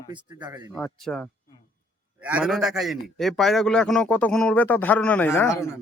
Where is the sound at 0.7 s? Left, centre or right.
Centre.